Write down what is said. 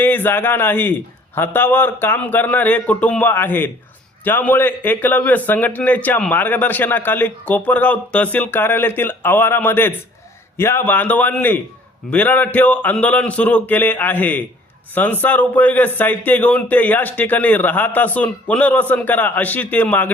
जागा नाही. हातावर काम करणारे कुटुंब आहेत. त्यामुळे एकलव्य संघटनेच्या मार्गदर्शनाखाली कोपरगाव तहसील कार्यालयातील आवारामध्येच या बांधवांनी बिराड ठेव आंदोलन सुरू केले आहे. संसार उपयोगी साहित्य घेऊन ते याच ठिकाणी राहत असून पुनर्वसन करा अशी ते मागणी.